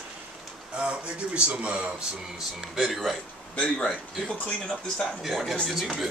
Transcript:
Hey, give me some Betty Wright. Betty Wright. Yeah. People cleaning up this time of morning. Yeah, gotta get some.